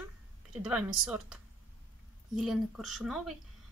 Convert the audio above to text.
Перед вами сорт Елены Коршуновой.